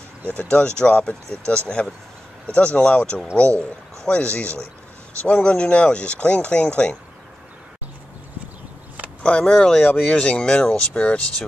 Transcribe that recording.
If it does drop, it doesn't allow it to roll quite as easily. So what I'm going to do now is just clean, clean, clean. Primarily, I'll be using mineral spirits to